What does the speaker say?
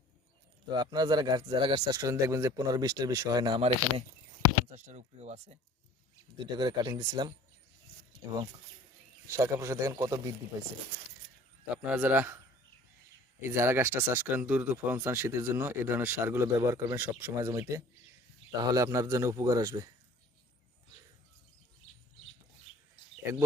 তো আপনারা যারা গাছ চাষ করেন দেখবেন যে 15-20টার বেশি হয় না। আমার এখানে 50টার উপরেও আছে। দুইটা করে কাটিং দিছিলাম এবং শাখা প্রশাখা দেখেন কত বৃদ্ধি পাইছে। তো আপনারা যারা এই জারা গাছটা চাষ করেন, দ্রুত ফলন চান শীতের জন্য, এই ধরনের সারগুলো ব্যবহার করবেন সবসময় জমিতে, তাহলে আপনার জন্য উপকার আসবে। এক।